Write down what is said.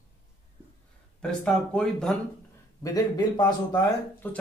प्रस्ताव, कोई धन विधेयक बिल पास होता है तो।